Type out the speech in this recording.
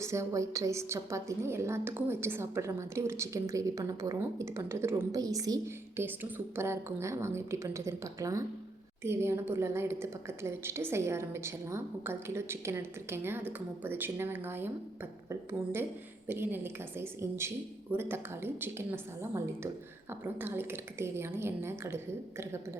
White rice, சப்பாத்தின்னு எல்லாத்துக்கும் வச்சு சாப்பிட்ற மாதிரி ஒரு சிக்கன் கிரேவி பண்ண போகிறோம். இது பண்ணுறது ரொம்ப ஈஸி, டேஸ்ட்டும் சூப்பராக இருக்குங்க. வாங்க எப்படி பண்ணுறதுன்னு பார்க்கலாம். தேவையான பொருளெல்லாம் எடுத்து பக்கத்தில் வச்சுட்டு செய்ய ஆரம்பிச்சிடலாம். 3/4 கிலோ சிக்கன் எடுத்திருக்கேங்க. அதுக்கு 30 சின்ன வெங்காயம், 10 பல் பூண்டு, பெரிய நெல்லிக்காய் சைஸ் இஞ்சி, ஒரு தக்காளி, சிக்கன் மசாலா, மல்லித்தூள், அப்புறம் தாளிக்கிறதுக்கு தேவையான எண்ணெய், கடுகு, கருவேப்பிலை.